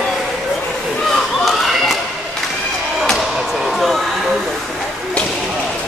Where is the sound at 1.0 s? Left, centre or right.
Centre.